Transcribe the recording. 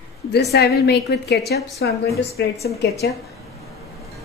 This I will make with ketchup, so I'm going to spread some ketchup.